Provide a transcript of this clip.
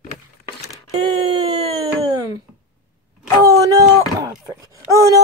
Boom! Oh no! Oh, frick. Oh no!